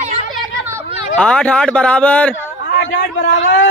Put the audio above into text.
8-8 बराबर, 8-8 बराबर।